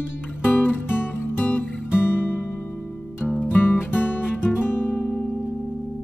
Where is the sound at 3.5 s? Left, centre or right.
Left.